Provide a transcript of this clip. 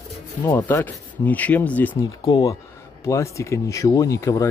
Ну а так, ничем здесь никакого пластика, ничего, ни ковра.